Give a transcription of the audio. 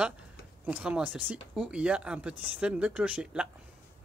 Contrairement à celle-ci où il y a un petit système de clocher là.